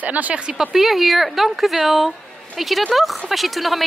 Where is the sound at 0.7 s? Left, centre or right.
Centre.